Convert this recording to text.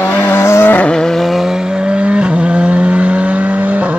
(no speech)